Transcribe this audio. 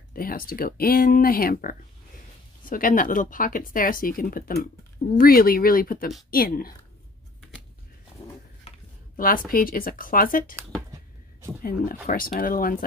It has to go in the hamper. So again, that little pocket's there so you can put them, really, really put them in. The last page is a closet. And of course, my little ones